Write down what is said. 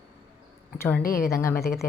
చూడండి, ఈ విధంగా మెదిగితే.